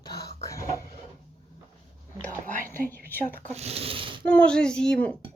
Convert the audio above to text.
Так. Давайте, дівчатка. Ну, може, з'їм.